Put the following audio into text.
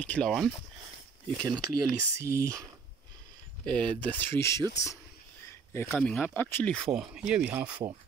Particular one, you can clearly see the three shoots coming up. Actually four. Here we have four.